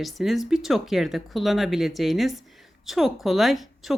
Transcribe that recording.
Birçok yerde kullanabileceğiniz çok kolay, çok